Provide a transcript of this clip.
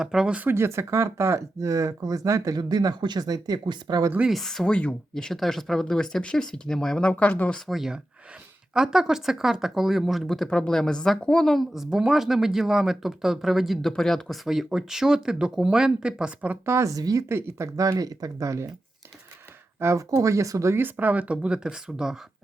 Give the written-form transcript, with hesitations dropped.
Правосуддя — це карта, коли, знаєте, людина хоче знайти якусь справедливість свою. Я вважаю, що справедливості взагалі в світі немає, вона у кожного своя. А також це карта, коли можуть бути проблеми з законом, з бумажними ділами, тобто приведіть до порядку свої отчёты, документи, паспорта, звіти і так далі. І так далі. В кого є судові справи, то будете в судах.